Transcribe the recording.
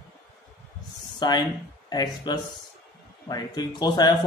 Sine x plus y, क्योंकि cos आया।